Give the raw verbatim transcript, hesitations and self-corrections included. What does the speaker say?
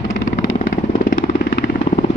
(no speech)